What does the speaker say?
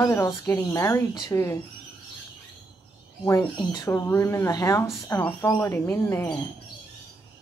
That I was getting married to went into a room in the house, and I followed him in there.